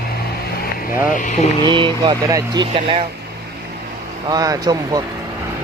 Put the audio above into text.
เดี๋ยวพรุ่งนี้ก็จะได้จี๊ดกันแล้ว เพราะว่าชมพวก